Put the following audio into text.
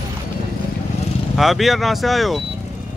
हाँ भैया, कहाँ से आए हो?